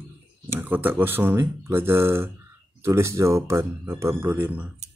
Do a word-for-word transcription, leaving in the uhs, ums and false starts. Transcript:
Nah, kotak kosong ni pelajar tulis jawapan lapan puluh lima.